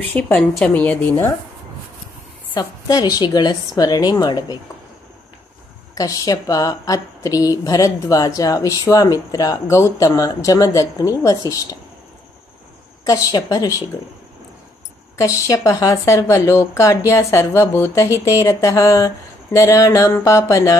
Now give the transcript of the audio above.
ಋಷಿ ಪಂಚಮಿಯ ದಿನ ಸಪ್ತ ಋಷಿಗಳ ಸ್ಮರಣೆ ಮಾಡಬೇಕು. ಕಶ್ಯಪ, ಅತ್ರಿ, ಭರದ್ವಾಜ, ವಿಶ್ವಾಮಿತ್ರ, ಗೌತಮ, ಜಮದಗ್ನಿ, ವಸಿಷ್ಠ. ಕಶ್ಯಪ ಋಷಿಗಳು. ಕಶ್ಯಪಃ ಸರ್ವಲೋಕಾಢ್ಯ ಸರ್ವಭೂತಹಿತೇ ರತಃ ನರಾಣಾಂ ಪಾಪನಾ.